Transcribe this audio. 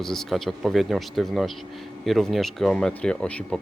Uzyskać odpowiednią sztywność i również geometrię osi.